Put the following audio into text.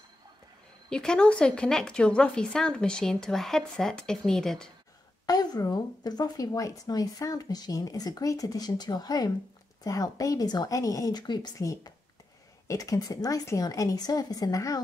You can also connect your Roffie sound machine to a headset if needed. Overall, the Roffie White Noise Sound Machine is a great addition to your home to help babies or any age group sleep. It can sit nicely on any surface in the house.